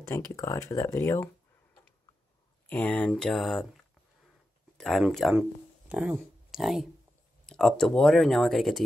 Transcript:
Thank you, God, for that video. And I don't know, hey, up the water. Now I got to get the